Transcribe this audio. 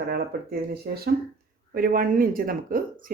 അടയാളപ്പെടുത്തിയതിന് ശേഷം ഒരു 1 ഇഞ്ച് നമുക്ക്.